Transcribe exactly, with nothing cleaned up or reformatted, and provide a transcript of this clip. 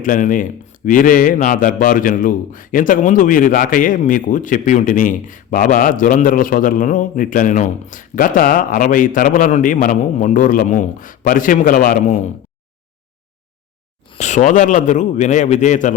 ఇట్లనని, వీరే నా దర్బారు జనులు. ఇంతకుముందు వీరి రాకయే మీకు చెప్పి ఉంటిని. బాబా దురంధరుల సోదరులను నిట్లనెను, గత అరవై తరముల నుండి మనము మొండోరులము, పరిచయం గలవారము. సోదరులందరూ వినయ విధేయతల.